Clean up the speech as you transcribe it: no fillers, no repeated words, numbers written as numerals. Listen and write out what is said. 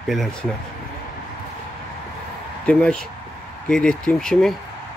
Beləsinədir. Demək, qeyd etdiyim kimi.